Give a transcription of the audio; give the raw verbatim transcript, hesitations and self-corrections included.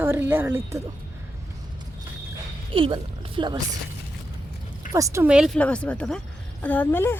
Flower ಇಲ್ಲೇ ಅರಳಿತ್ತದು. ಇಲ್ಲಿ ಬಂದು ಫ್ಲವರ್ಸ್, ಫಸ್ಟು ಮೇಲ್ ಫ್ಲವರ್ಸ್ ಬರ್ತವೆ, ಅದಾದಮೇಲೆ.